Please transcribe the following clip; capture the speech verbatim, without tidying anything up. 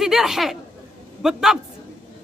سيدي رحال بالضبط.